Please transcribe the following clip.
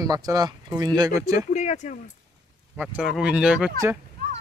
বাচ্চারা খুব এনজয় করছে, বাচ্চারা খুব এনজয় করছে।